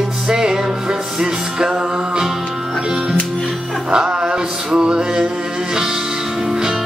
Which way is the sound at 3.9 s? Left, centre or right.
Right.